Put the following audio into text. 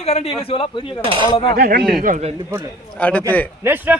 கரண்டி எங்க சிவலா? பெரிய கரண்டி. அவ்வளவுதான். அடுத்து. நெக்ஸ்ட்.